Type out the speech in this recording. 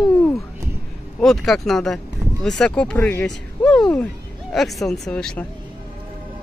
Вот как надо высоко прыгать. Ах, солнце вышло.